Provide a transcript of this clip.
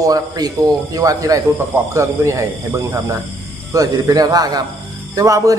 ครับ ปลีกตัวที่ว่าที่ไลฟ์สดประกอบเครื่องตัวนี้ให้เบิ่งครับนะ เพื่อจะได้เป็นแนวทางครับ แต่ว่ามื้อ